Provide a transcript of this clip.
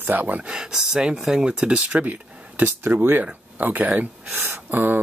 That one. Same thing with to distribute. Distribuir. Okay.